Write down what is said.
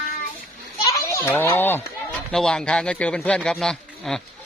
อ๋อ ระหว่างทางก็เจอเพื่อนๆครับเนาะอ่ะ